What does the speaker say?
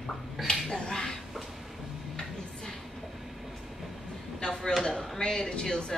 No, for real though. I'm ready to chill, so.